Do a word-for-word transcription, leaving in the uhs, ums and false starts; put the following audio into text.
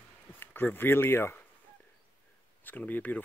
Grevillea. It's going to be a beautiful.